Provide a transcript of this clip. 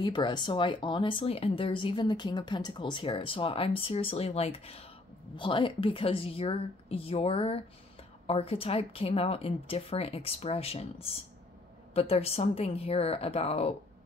Libra. So I honestly, and there's even the King of Pentacles here. So I'm seriously like, what? Because your archetype came out in different expressions. But there's something here about